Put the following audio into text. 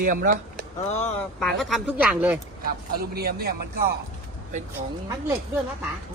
นียมเนาะ อ๋อป๋าก็ทำทุกอย่างเลย ครับอลูมิเนียมเนี่ยมันก็เป็นของ ทั้งเหล็กด้วยนะป๋า